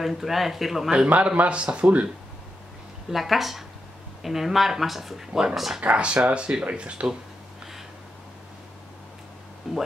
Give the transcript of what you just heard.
Aventurar a decirlo mal. El mar más azul. La casa en el mar más azul. Bueno, la casa sí lo dices tú. Bueno.